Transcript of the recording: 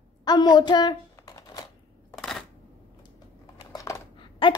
A motor, a